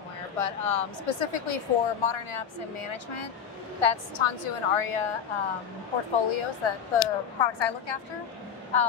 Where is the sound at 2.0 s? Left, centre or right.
Left.